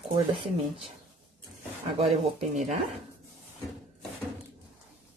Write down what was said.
Cor da semente. Agora eu vou peneirar.